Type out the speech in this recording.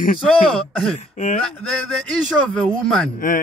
So, the issue of a woman.